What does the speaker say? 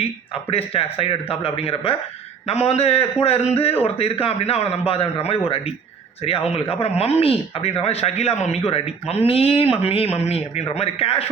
அப்படியே சைடு எடுத்தாப்புல அப்படிங்கிறப்ப நம்ம வந்து கூட இருந்து ஒருத்தர் இருக்கான் அப்படின்னா அவனை நம்பாதன்ற மாதிரி ஒரு அடி. சரியா அவங்களுக்கு. அப்புறம் மம்மி அப்படின்ற மாதிரி ஷகிலா மம்மிக்கு ஒரு அடி, mummy mummy mummy அப்படின்ற மாதிரி கேஷ்.